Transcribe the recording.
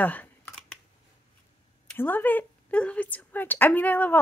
I love it. I love it so much. I mean, I love all